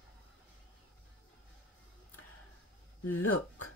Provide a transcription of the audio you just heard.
Look.